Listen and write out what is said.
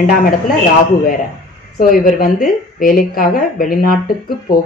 2ஆம் இடத்துல ராகு வேற. ஸோ இவர் வந்து வேலைக்காக வெளிநாட்டுக்கு போக.